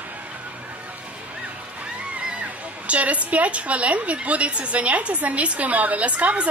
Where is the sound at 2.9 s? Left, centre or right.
Right.